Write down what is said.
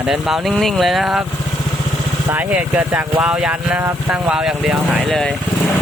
เดินเบานิ่งๆเลยนะครับ สาเหตุเกิดจากวาล์วยันนะครับ ตั้งวาล์วอย่างเดียวหายเลย